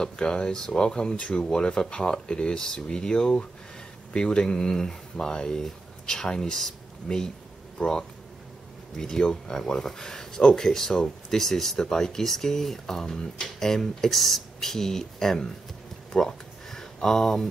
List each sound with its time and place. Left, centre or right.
0.0 s speech: centre
7.8 s speech: left
8.9 s speech: centre
16.1 s a sound: centre